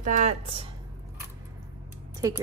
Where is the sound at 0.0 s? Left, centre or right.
Right.